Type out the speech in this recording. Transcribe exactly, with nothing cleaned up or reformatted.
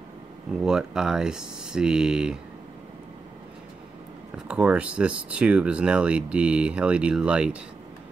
what I see. Of course, this tube is an L E D, L E D light.